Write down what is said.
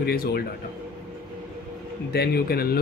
Erase all data. Then you can unlock.